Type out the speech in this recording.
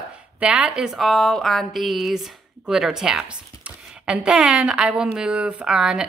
That is all on these glitter tabs. And then I will move on.